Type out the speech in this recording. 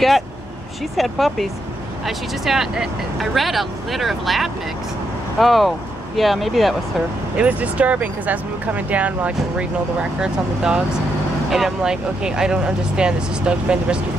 She's had puppies. She just had, I read a litter of lab mix. Oh, yeah, maybe that was her. It was disturbing because as we were coming down, like, we're reading all the records on the dogs, and I'm like, okay, I don't understand this. This dog's been rescued.